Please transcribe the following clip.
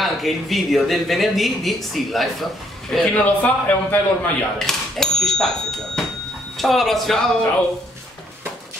Anche il video del venerdì di Still Life. E chi non lo fa è un pelo maiale. E ci sta effettivamente. Ciao, alla prossima. Ciao. Ciao.